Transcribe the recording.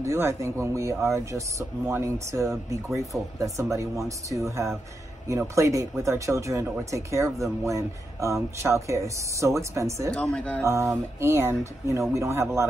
Do, I think, when we are just wanting to be grateful that somebody wants to have, you know, play date with our children or take care of them when childcare is so expensive. Oh my God. And, you know, we don't have a lot